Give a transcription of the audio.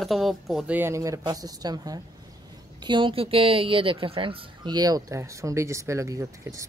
तो वो पौधे यानी मेरे पास सिस्टम है। क्यों? क्योंकि ये देखें फ्रेंड्स, ये होता है सुंडी जिस पे लगी होती है, जिस।